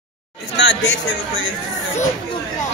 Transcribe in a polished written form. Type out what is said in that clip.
It's not that 7 o'clock. It's 7.